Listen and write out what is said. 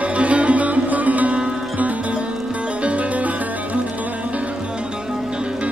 (no speech)